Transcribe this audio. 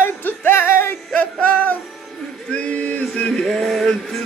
To take.